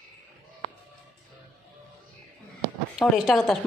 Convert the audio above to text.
ನೋಡಿ ಎಷ್ಟಾಗುತ್ತೆ ಅಷ್ಟು.